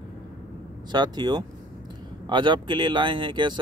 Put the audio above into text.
साथियों, आज आपके लिए लाए हैं एक ऐसा